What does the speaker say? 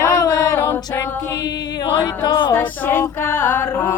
Białe rączeńki, oj to, Stasieńka.